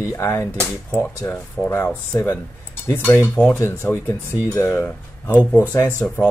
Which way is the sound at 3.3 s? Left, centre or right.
Centre.